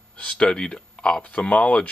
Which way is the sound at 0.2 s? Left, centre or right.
Centre.